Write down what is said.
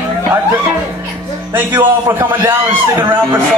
Thank you all for coming down and sticking around for so